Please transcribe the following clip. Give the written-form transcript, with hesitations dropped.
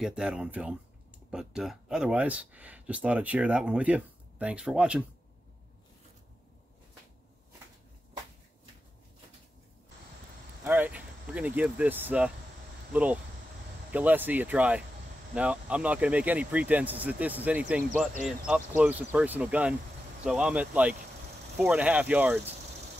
Get that on film. But otherwise, just thought I'd share that one with you. Thanks for watching. All right, we're gonna give this little Galesi a try. Now, I'm not gonna make any pretenses that this is anything but an up-close and personal gun, so I'm at like 4.5 yards.